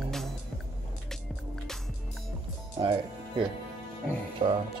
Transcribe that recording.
Alright, here. Try.